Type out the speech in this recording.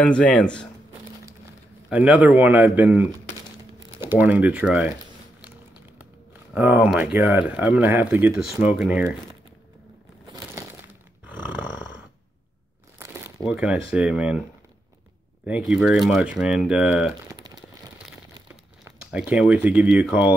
Penzance. Another one I've been wanting to try. Oh my god, I'm gonna have to get to smoking here. What can I say, man? Thank you very much, man. I can't wait to give you a call.